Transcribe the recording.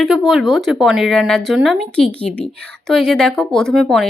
বলবো যে পনির রান্নার জন্য আমি কি কি দিই। তো এই যে দেখো, প্রথমে পনির।